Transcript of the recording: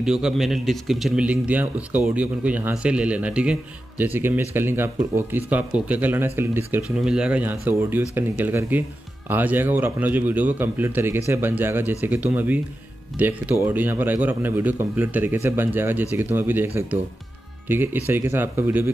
Video का मैंने description में लिंक दिया, उसका ऑडियो अपन को यहाँ से ले लेना, ठीक है। जैसे कि मैं इसका लिंक आपको ओके, इसको आपको ओके कर लेना, इसका लिंक डिस्क्रिप्शन में मिल जाएगा। यहाँ से ऑडियो इसका निकल करके आ जाएगा और अपना जो वीडियो वो कंप्लीट तरीके से बन जाएगा। जैसे कि तुम अभी देख सकते हो ऑडियो यहाँ पर आएगा और अपना वीडियो कंप्लीट तरीके से बन जाएगा, जैसे कि तुम अभी देख सकते हो, ठीक है। इस तरीके से आपका वीडियो भी।